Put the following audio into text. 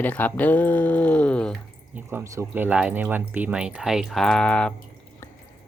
เด้อครับเด้อ มีความสุขหลายๆ ในวันปีใหม่ไทยครับ